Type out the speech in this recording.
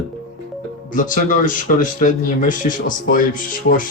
Dlaczego już w szkole średniej myślisz o swojej przyszłości?